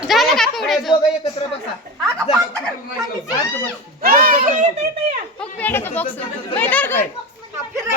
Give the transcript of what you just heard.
झालं का पेवड्याचं? दोघं एकत्र बसा. जा. हो, पेढ्याचा बॉक्स.